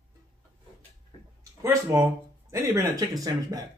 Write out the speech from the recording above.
First of all, they need to bring that chicken sandwich back.